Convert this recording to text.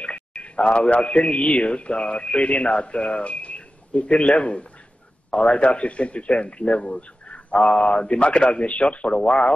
We have seen yields trading at 15 levels, all right, that's 15% levels. The market has been short for a while.